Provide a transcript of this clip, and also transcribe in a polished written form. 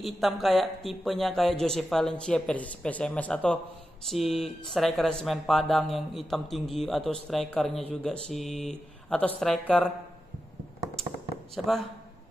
Hitam kayak tipenya kayak Jose Valencia PSMS, atau si striker Semen Padang yang hitam tinggi, atau strikernya juga si, atau striker siapa?